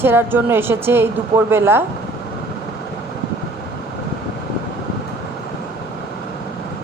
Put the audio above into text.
ছেঁড়ার জন্য এসেছে এই দুপুরবেলা।